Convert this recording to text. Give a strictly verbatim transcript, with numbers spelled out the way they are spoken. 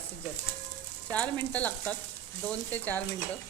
शिजत. चार मिनटं लागतात, दोन ते चार मिनटं.